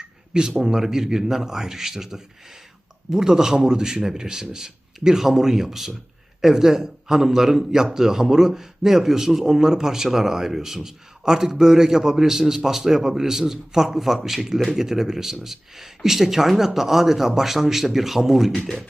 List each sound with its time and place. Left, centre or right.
0.6 s a man's voice: centre